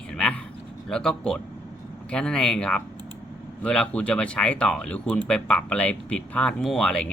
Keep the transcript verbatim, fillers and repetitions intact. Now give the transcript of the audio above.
เห็นไหมแล้วก็กด แค่นั้นเองครับ เวลาคุณจะมาใช้ต่อหรือคุณไปปรับอะไรผิดพลาดมั่วอะไรเงี้ย